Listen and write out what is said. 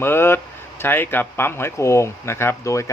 Submerse ใช้กับปั๊มหอยโข่งนะครับ โดย